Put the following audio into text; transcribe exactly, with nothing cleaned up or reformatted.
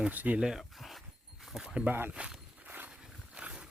สีแล้ว ก็ไปบ้าน